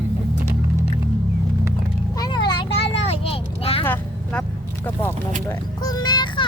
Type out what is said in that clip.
ถ้าหนูรักได้เลยอย่างนะ ค่ะ รับกระบอกนมด้วย คุณแม่ค่ะ